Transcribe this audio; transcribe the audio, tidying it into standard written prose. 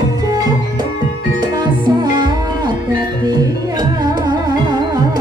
Masa dadi.